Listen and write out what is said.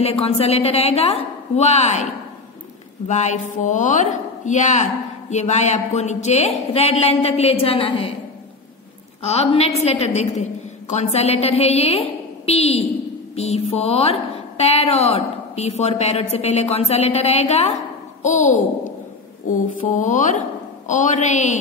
पहले कौन सा लेटर आएगा? Y। Y for yak. ये वाई आपको नीचे रेड लाइन तक ले जाना है। अब नेक्स्ट लेटर देखते हैं, कौन सा लेटर है ये? P। P for parrot. P for parrot से पहले कौन सा लेटर आएगा? O। O for orange.